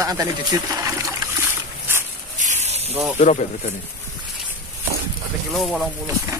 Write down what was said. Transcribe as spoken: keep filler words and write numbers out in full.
Anteni didit. Engko Piro, Bet, regane? Satu kilo wolung puluh.